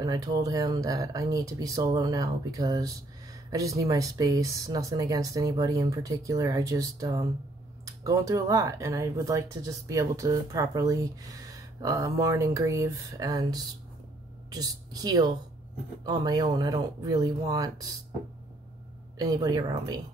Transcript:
And I told him that I need to be solo now because I just need my space. Nothing against anybody in particular. I just going through a lot, and I would like to just be able to properly mourn and grieve and just heal on my own. I don't really want anybody around me.